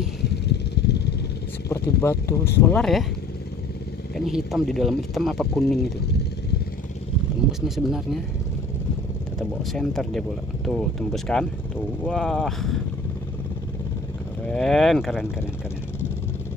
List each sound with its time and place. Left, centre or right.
0.2 s a sound: left
1.7 s speech: centre
4.3 s speech: centre
7.6 s speech: centre
9.4 s speech: centre
14.5 s speech: centre